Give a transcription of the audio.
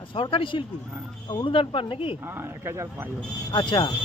সরকারি শিল্পী? হ্যাঁ। অনুদান পান নাকি? হ্যাঁ, 1000 পাই ওরা। আচ্ছা।